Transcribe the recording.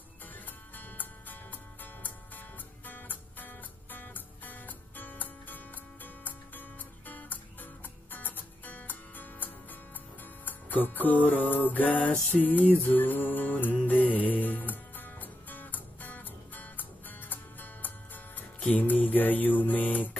心が沈んで君が夢。